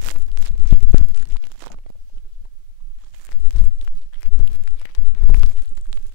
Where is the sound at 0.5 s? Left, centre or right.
Left.